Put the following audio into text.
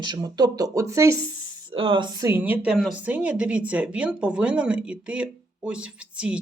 Тобто оцей синій, темно-синій, дивіться, він повинен йти ось в цій.